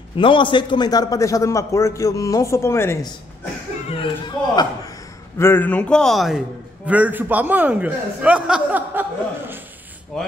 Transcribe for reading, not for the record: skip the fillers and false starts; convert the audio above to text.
Não aceito comentário pra deixar da mesma cor, que eu não sou palmeirense. Verde corre. Verde não corre. Verde chupa manga.